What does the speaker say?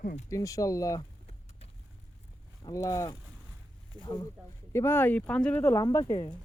ইনশাল্লাহ আল্লাহ। এ ভাই, পাঞ্জাবি তো লম্বা কে?